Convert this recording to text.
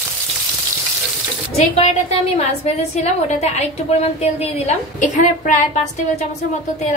যে কড়াইটাতে আমি মাছ ভেজেছিলাম ওটাতে আরেকটু পরিমাণ তেল দিয়ে দিলাম। এখানে প্রায় 5 টেবিল চামচের মতো তেল।